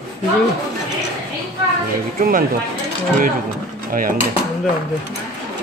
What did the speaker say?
이거 여기 좀만 더 조여주고. 아니, 안 돼. 안 돼, 안 돼.